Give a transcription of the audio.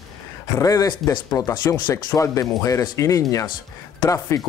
Redes de explotación sexual de mujeres y niñas, tráfico